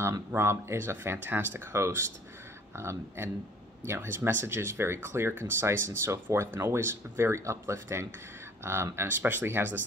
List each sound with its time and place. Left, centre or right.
0.3 s speech: right